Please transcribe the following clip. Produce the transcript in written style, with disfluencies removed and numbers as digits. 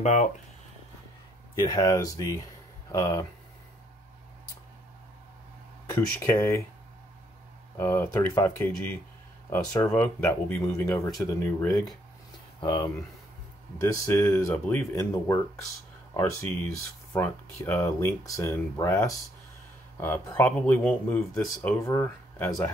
About. It has the Kushk 35 kg servo that will be moving over to the new rig. This is, I believe, in the works RC's front links and brass. Probably won't move this over as I